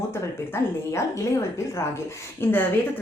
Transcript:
மூத்தவள் பேர் தான் லேயாள், இளையவள் பேர் ராகேல். இந்த வேதத்தில்.